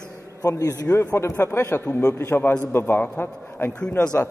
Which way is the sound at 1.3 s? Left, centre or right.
Left.